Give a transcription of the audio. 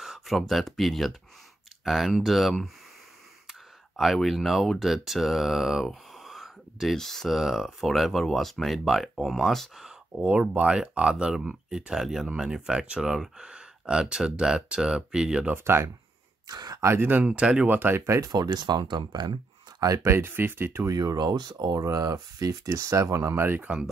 from that period. And I will know that this Forever was made by Omas or by other Italian manufacturer at that period of time. I didn't tell you what I paid for this fountain pen. I paid 52 euros or 57 American.